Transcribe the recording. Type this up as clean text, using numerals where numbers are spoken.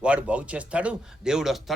వాడు బాగు చేస్తాడు, దేవుడు వస్తాడు.